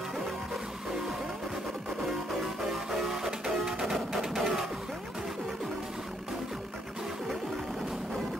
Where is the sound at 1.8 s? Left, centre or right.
Centre.